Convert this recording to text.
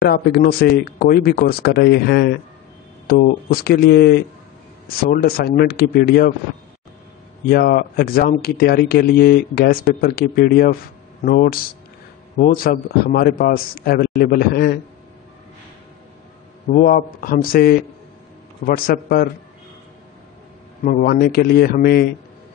आप इग्नू से कोई भी कोर्स कर रहे हैं तो उसके लिए सोल्ड असाइनमेंट की पीडीएफ या एग्ज़ाम की तैयारी के लिए गैस पेपर की पीडीएफ, नोट्स, वो सब हमारे पास अवेलेबल हैं। वो आप हमसे व्हाट्सएप पर मंगवाने के लिए हमें।